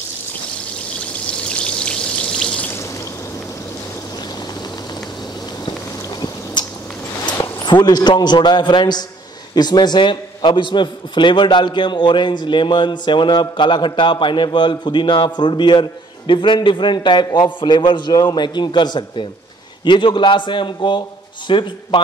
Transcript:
Full strong soda है friends. इसमें से अब इसमें फ्लेवर डाल के हम orange, lemon, 7 up, काला खट्टा, पाइनएप्पल, पुदीना, fruit beer, different different type of flavours जो है वो मेकिंग कर सकते हैं। ये जो ग्लास है हमको सिर्फ